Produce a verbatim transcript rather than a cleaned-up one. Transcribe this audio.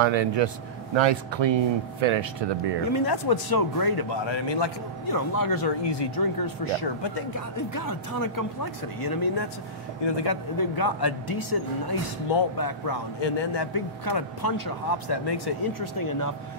And just nice, clean finish to the beer. I mean, that's what's so great about it. I mean, like, you know, lagers are easy drinkers for Yeah. sure, but they got they've got a ton of complexity. You know what I mean? That's, you know, they got they've got a decent, nice malt background, and then that big kind of punch of hops that makes it interesting enough.